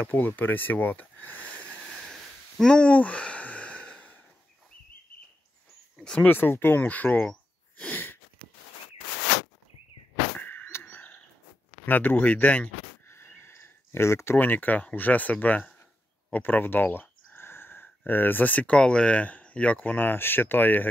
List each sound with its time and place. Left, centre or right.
0.0 s speech: left
1.7 s a sound: centre
6.2 s speech: left
6.8 s speech: left
7.9 s sniff: left
10.4 s bird: left
11.8 s speech: left
13.4 s a sound: left
14.4 s speech: left
20.0 s speech: left